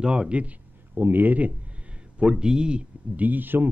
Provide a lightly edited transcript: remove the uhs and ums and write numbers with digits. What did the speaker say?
Dager og mere, fordi de som.